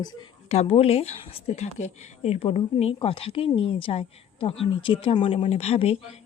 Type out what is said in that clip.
এটা বলে হাসতে থাকে। এরপর অগ্নি কথাকে নিয়ে যায়। তখনই চিত্রা মনে মনে ভাবে।